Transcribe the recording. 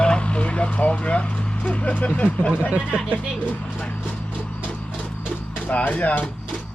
มือจะพองแล้ว ไปนั่นน่ะเดี๋ยวเด็ก ตายยัง